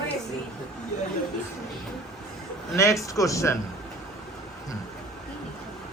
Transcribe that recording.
Next question.